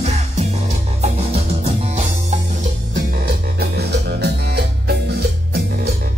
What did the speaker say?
(no speech)